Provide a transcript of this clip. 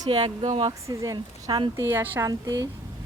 একদম অক্সিজেন, শান্তি আর শান্তি।